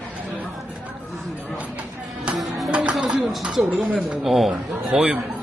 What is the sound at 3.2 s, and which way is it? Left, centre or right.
Speech, centre.